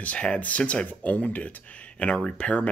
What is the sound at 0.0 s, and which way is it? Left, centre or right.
Speech, centre.